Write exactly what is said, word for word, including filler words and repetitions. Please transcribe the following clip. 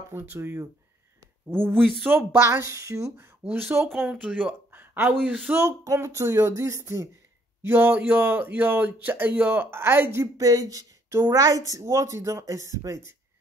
Happen to you. We so bash you. We so come to your I will so come to your this thing, your your your your I G page to write what you don't expect.